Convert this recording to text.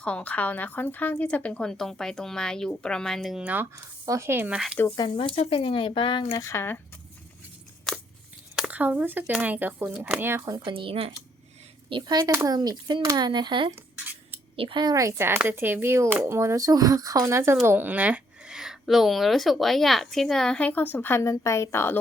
ของเขานะค่อนข้างที่จะเป็นคนตรงไปตรงมาอยู่ประมาณหนึ่งเนาะโอเคมาดูกันว่าจะเป็นยังไงบ้างนะคะ เขารู้สึกยังไงกับคุณคะเนี่ยคนคนนี้น่ะ มีไพ่ The Hermit ขึ้นมานะคะ มีไพ่อะไรจ๊ะ The Devil โมรู้สึกว่าเขาน่าจะหลงนะ หลงรู้สึกว่าอยากที่จะให้ความสัมพันธ์มันไปต่อ